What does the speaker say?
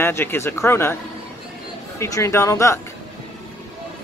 Magic is a Cronut featuring Donald Duck.